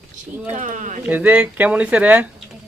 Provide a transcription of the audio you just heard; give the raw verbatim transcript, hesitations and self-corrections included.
এই যে কেমন হইছে রে?